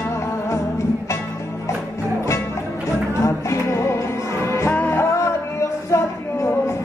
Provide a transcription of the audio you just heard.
Adiós, adiós, adiós.